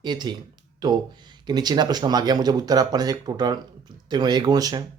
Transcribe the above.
એથી તો કે નીચેના પ્રશ્નો માગ્યા મુજબ ઉત્તર આપવાના છે. ટોટલ પ્રત્યેકનો એક ગુણ છે.